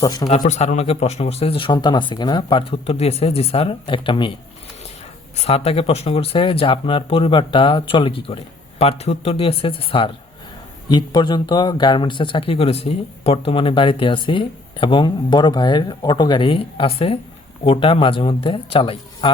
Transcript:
তারপর স্যার ওনাকে প্রশ্ন করছে যে সন্তান আছে কিনা। প্রার্থী উত্তর দিয়েছে, জি স্যার, একটা মেয়ে। স্যার তাকে প্রশ্ন করছে যে আপনার পরিবারটা চলে কি করে? প্রার্থী উত্তর দিয়েছে যে স্যার, ঈদ পর্যন্ত গার্মেন্টসে চাকরি করেছি, বর্তমানে বাড়িতে আছি এবং বড় ভাইয়ের অটো গাড়ি আছে, ওটা মাঝে মধ্যে চালাই।